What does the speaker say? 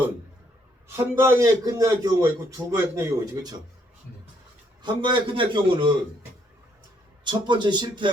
한 방에 끝날 경우가 있고 두 방에 끝날 경우가 있지, 그렇죠? 네. 한 방에 끝날 경우는 첫 번째 실패.